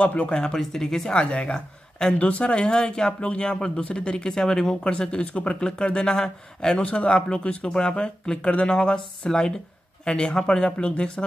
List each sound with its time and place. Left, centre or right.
0.0 s speech: left
0.4 s speech: centre
1.1 s speech: left
2.1 s speech: left
6.8 s speech: left